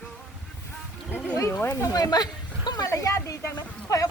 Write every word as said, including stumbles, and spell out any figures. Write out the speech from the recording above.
หิวเว้ย ทำไมมา มารยาทดีจังเลยคอยเอา